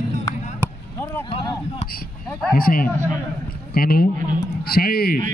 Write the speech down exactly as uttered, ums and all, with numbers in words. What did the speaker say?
Hasan, Kanu, Shahid.